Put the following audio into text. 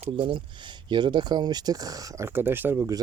Kullanın. Yarıda kalmıştık. Arkadaşlar bu güzel.